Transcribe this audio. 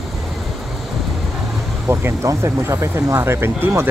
Porque entonces muchas veces nos arrepentimos de